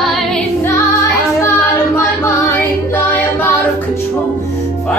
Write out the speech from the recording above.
I'm out of my mind, I am out of control.